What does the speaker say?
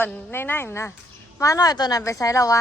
ในๆนะ หมาน้อยตัวนั้นไปไสแล้ววะ